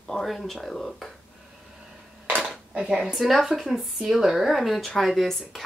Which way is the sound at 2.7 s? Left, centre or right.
Centre.